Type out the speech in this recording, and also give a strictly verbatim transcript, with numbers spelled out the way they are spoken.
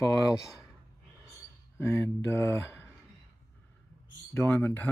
Pile and uh, Diamond.